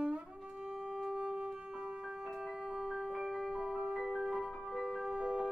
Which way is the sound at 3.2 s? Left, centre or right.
Centre.